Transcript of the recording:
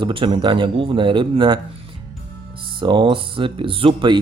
Zobaczymy dania główne, rybne, sosy, zupy i